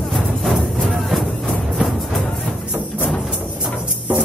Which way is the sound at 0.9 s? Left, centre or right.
Centre.